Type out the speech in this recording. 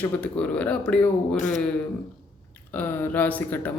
ரிஷபத்துக்கு ஒருவர், அப்படியே ஒவ்வொரு ராசி கட்டமாக.